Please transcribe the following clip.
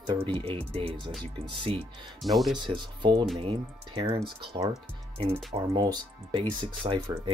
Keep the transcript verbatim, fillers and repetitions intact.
thirty-eight days, as you can see. Notice his full name, Terrence Clark, in our most basic cipher.